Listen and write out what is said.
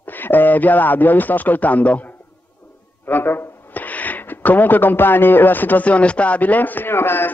Via radio, vi sto ascoltando. Pronto? Comunque compagni, la situazione è stabile. Signora.